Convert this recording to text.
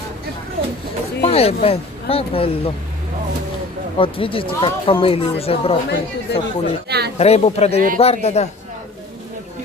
Qua è bello. Вот видите, как помыли уже брокколи, все. Рыбу продают, guarda, да.